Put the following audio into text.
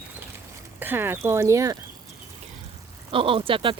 ข่ากอเนี้ย เอาออกจากกระ